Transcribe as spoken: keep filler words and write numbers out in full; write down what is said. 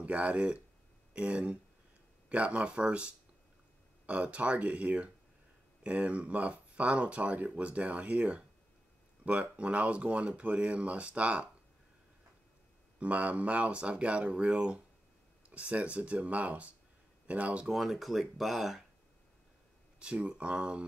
Got it in, got my first uh, target here, and my final target was down here. But when I was going to put in my stop, my mouse, I've got a real sensitive mouse, and I was going to click buy to um,